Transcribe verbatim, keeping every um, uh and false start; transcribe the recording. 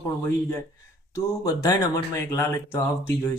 પણ વહી જાય. તો બધાના મનમાં એક લાલચ તો આવતી જ હોય.